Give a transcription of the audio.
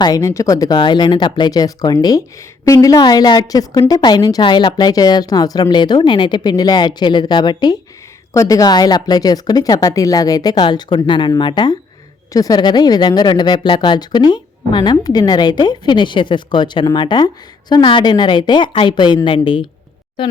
పైనుంచి కొద్దిగా ఆయిల్ అనేది అప్లై చేసుకోండి. పిండిలో ఆయిల్ యాడ్ చేసుకుంటే పైనుంచి ఆయిల్ అప్లై చేయాల్సిన అవసరం లేదు. నేనైతే పిండిలో యాడ్ చేయలేదు కాబట్టి కొద్దిగా ఆయిల్ అప్లై చేసుకుని చపాతీలాగా అయితే కాల్చుకుంటున్నాను అనమాట. చూసారు కదా, ఈ విధంగా రెండు వైపులా కాల్చుకుని మనం డిన్నర్ అయితే ఫినిష్ చేసేసుకోవచ్చు అనమాట. సో నా డిన్నర్ అయితే అయిపోయిందండి. సో